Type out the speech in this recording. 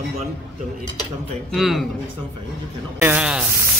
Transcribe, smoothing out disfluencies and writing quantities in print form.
Someone don't eat something, someone eat something, you cannot. Yeah.